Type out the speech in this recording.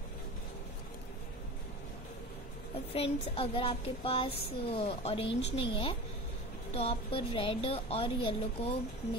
और फ्रेंड्स, अगर आपके पास ऑरेंज नहीं है तो आप रेड और येलो को।